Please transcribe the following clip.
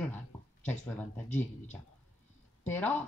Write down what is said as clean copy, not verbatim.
C'ha i suoi vantaggini, diciamo. Però